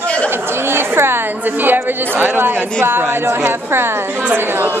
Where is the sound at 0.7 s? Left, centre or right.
Right.